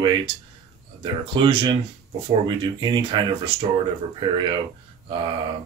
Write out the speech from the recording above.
Their occlusion before we do any kind of restorative or perio.